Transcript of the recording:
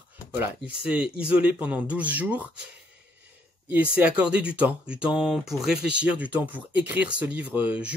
Voilà, il s'est isolé pendant 12 jours et s'est accordé du temps pour réfléchir, du temps pour écrire ce livre.